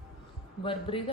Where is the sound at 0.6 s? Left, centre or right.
Centre.